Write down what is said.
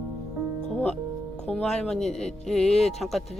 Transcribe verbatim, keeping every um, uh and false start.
고모, 고모 할머니 잠깐 들려.